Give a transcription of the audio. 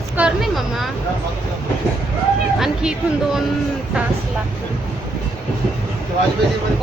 कर नाही मम्मा, आणखी इथून 2 तास लागतील.